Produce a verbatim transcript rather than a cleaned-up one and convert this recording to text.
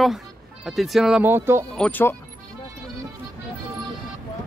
Attenzione alla moto, occhio.